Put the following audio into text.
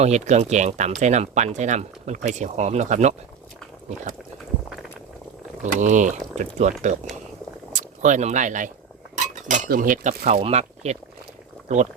เอาเห็ดเครื่องแกงตำใส่น้ำปั่นใส่น้ำมันค่อยสิหอมเนาะครับเนาะ นี่ครับ นี่จวดจวดๆเติบ ค่อยน้ำลายไหล มักเกมเห็ดกับเขาวมักเห็ด รส